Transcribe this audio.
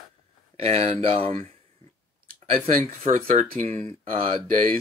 And I think for 13 days.